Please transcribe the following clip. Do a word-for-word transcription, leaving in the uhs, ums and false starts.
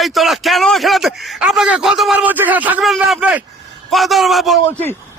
এই তোরা কেন এখানে? আপনাকে কতবার বলছি এখানে থাকবেন না, আপনি কতবার বলছি।